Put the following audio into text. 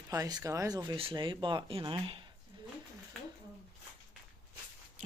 Place, guys, obviously, but you know.